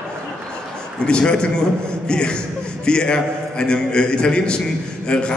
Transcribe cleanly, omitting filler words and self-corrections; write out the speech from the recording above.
Und ich hörte nur, wie er einem italienischen